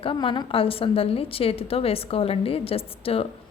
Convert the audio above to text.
మనం అలసందల్ని చేతితో వేసుకోవాలండి. జస్ట్.